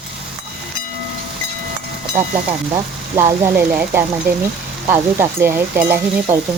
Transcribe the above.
आता आपला कांदा लाल झालेला आहे, त्यामध्ये मी काजू टाकले आहे, त्यालाही मी परतून.